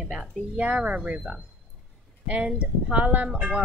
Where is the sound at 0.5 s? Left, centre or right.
Right.